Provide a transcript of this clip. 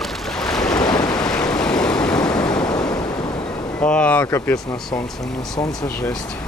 А, капец, на солнце жесть.